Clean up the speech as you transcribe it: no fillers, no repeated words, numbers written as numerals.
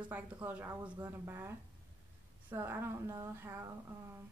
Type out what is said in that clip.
Like the closure I was gonna buy. So I don't know how.